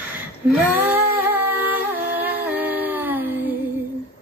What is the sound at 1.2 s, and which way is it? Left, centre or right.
Music, centre.